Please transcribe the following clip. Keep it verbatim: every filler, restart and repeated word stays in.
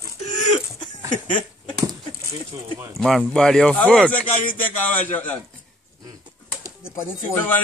Man, body of fuck. I want second you take a mash up that. The on the phone.